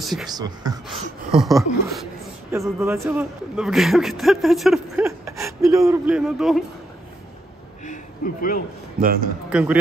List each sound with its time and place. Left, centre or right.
0.0 s speech: centre
0.3 s speech: centre
0.8 s a sound: centre
2.5 s a man's voice: centre
7.8 s a sound: left
9.5 s a man's voice: centre